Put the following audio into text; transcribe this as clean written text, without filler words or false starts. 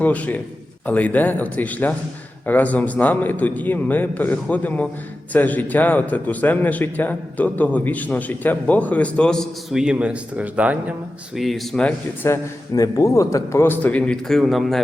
Запрошує, але йде оцей шлях разом з нами, і тоді ми переходимо це життя, оце туземне життя, до того вічного життя, бо Христос своїми стражданнями, своєю смертю, це не було так просто, Він відкрив нам небо.